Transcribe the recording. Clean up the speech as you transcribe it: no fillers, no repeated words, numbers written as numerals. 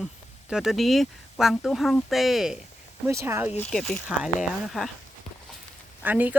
ตัวนี้กวางตุ้งฮ่องเต้ เมื่อเช้าอิ๋วเก็บไปขายแล้วนะคะ อันนี้ก็